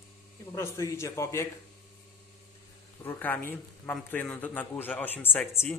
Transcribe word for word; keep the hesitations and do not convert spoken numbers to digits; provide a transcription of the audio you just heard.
I po prostu idzie w obieg rurkami. Mam tutaj na, na górze osiem sekcji.